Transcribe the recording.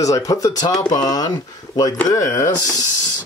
As I put the top on like this.